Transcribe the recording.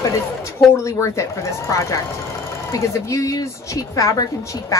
But it's totally worth it for this project, because if you use cheap fabric and cheap